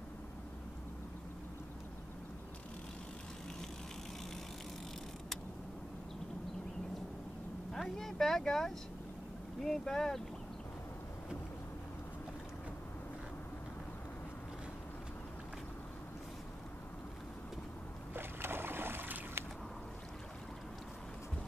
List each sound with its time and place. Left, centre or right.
7.7 s speech: centre
18.1 s boat: right